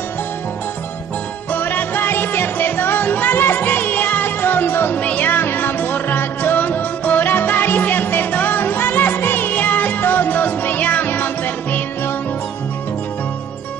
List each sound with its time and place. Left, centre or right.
1.5 s music: left